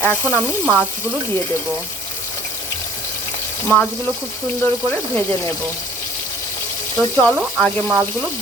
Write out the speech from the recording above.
এখন আমি মাছগুলো দিয়ে দেব। মাছগুলো খুব সুন্দর করে ভেজে নেব। তো চলো আগে মাছগুলো।